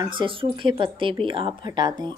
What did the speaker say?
से सूखे पत्ते भी आप हटा दें।